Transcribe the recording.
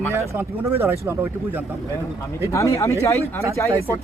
শান্তিপূর্ণভাবে দাঁড়াইছিল, আমরা ওইটুকুই জানতাম। আমি চাই এরপর।